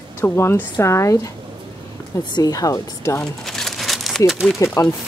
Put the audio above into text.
To one side. Let's see how it's done. See if we could